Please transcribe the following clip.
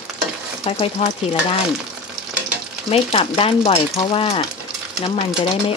ค่อยๆทอดทีละด้าน ไม่กลับด้านบ่อยเพราะว่า น้ำมันจะได้ไม่